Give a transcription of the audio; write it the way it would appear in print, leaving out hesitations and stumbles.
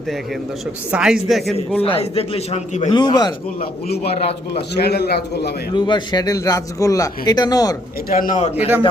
দেখেন দর্শক, সাইজ দেখেন গোল্লা। সাইজ দেখলে শান্তি ভাই। Blue bar। রাজগোল্লা, ব্লুবার রাজগোল্লা, স্যাডেল রাজগোল্লা ভাই। ব্লুবার শ্যাডেল রাজগোল্লা। এটা নর? এটা নর। এটা।